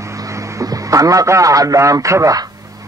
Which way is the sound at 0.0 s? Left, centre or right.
Right.